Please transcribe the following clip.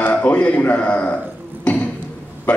Hoy hay una